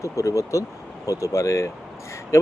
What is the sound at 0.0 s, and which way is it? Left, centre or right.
Speech, left.